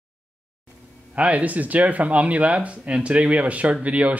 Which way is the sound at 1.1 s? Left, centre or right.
Right.